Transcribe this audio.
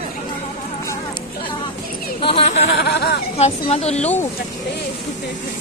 हंस मत उल्लू।